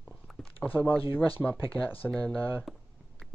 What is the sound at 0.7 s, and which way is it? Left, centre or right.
Speech, left.